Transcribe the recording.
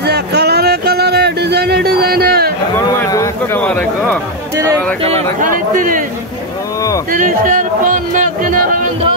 কালারে কালারে ডিজাইনে ডিজাইনে। 30-এর পণ্য কিনে।